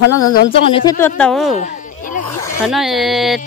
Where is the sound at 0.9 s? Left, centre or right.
Centre.